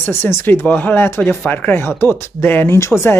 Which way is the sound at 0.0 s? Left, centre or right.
Left.